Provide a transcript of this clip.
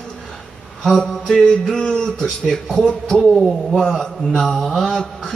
果てるとしてことはなく。